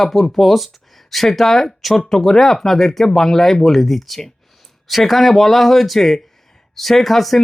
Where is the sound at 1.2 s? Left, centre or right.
Centre.